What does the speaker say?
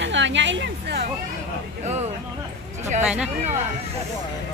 Pais na.